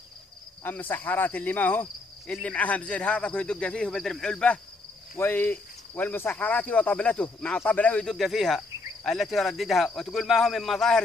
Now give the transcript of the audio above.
المسحرات اللي ما هو اللي معها مزير هذا ويدق فيه وبدرم علبة، والمسحرات وطبلته مع طبلة ويدق فيها التي يرددها وتقول ما هو من مظاهر.